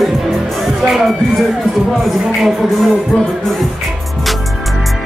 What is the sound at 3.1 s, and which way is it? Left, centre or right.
Music, left.